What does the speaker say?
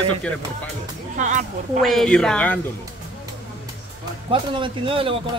Eso quiere por palo. Ah, por palo. Y rogándolo. 4.99 le voy a cobrar.